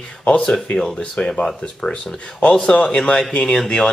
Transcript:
also feel this way about this person. Also, in my opinion, the